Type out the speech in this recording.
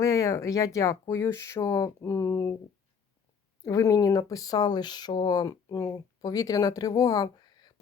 Я дякую, що ви мені написали, що повітряна тривога.